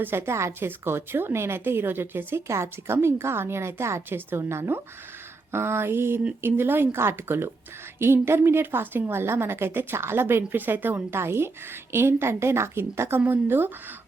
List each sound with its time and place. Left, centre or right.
0.0 s a woman's voice: right